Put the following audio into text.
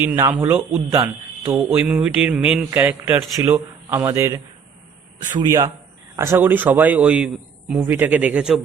নাম হলো উদ্যান। তো ওই মুভিটির মেন ক্যারেক্টার ছিল আমাদের সুরিয়া। আশা করি সবাই ওই মুভিটাকে দেখেছো।